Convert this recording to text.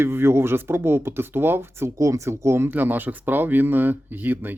Його вже спробував, потестував. Цілком для наших справ він гідний.